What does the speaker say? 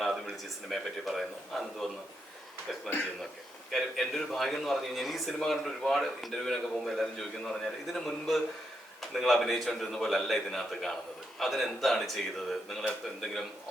ആദ്യം വിളിച്ച് ഈ സിനിമയെ പറ്റി പറയുന്നു, ആനന്ദ് വന്ന് എക്സ്പ്ലെയിൻ ചെയ്യുന്നൊക്കെ. കാര്യം എന്റെ ഒരു ഭാഗ്യം എന്ന് പറഞ്ഞു കഴിഞ്ഞാൽ, ഈ സിനിമ കണ്ടിട്ട് ഒരുപാട് ഇന്റർവ്യൂവിനൊക്കെ പോകുമ്പോൾ എല്ലാവരും ചോദിക്കുന്നു പറഞ്ഞാൽ, ഇതിന് മുൻപ് നിങ്ങൾ അഭിനയിച്ചുകൊണ്ടിരുന്ന പോലെ അല്ല ഇതിനകത്ത് കാണുന്നത്, അതിനെന്താണ് ചെയ്തത്, നിങ്ങൾ എന്തെങ്കിലും